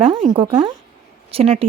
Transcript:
ఇంకొక చిన్న టీ.